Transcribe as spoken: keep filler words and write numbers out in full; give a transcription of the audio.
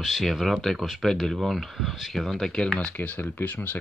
είκοσι ευρώ από τα είκοσι πέντε λοιπόν, σχεδόν τα κέρδη μας, και σε ελπίσουμε σε.